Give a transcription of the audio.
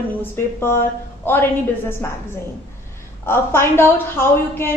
Newspaper or any business magazine. Find out how you can